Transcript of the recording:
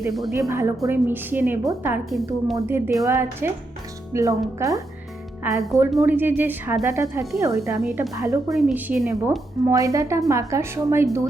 দেবো, দিয়ে ভালো করে মিশিয়ে নেব। তার কিন্তু মধ্যে দেওয়া আছে লঙ্কা আর গোলমরিচের যে সাদাটা থাকে ওইটা, আমি এটা ভালো করে মিশিয়ে নেব। ময়দাটা মাখার সময় দু